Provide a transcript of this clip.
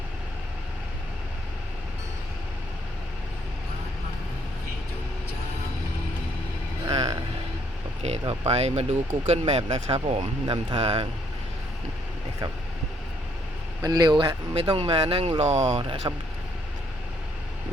โอเค ต่อไปมาดู Google Map นะครับผมนำทาง นะครับ มันเร็วฮะไม่ต้องมานั่งรอนะครับ